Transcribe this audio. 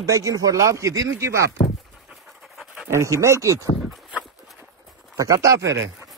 Begging for love, he didn't give up. And he make it. Τα κατάφερε.